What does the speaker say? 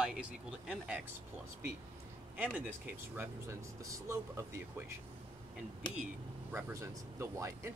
Y is equal to mx plus b. M in this case represents the slope of the equation, and b represents the y.